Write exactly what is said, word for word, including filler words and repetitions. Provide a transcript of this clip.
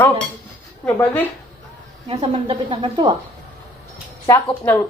Oh, nabalik. Nga sa man dapit ng kanto ah. Sakop ng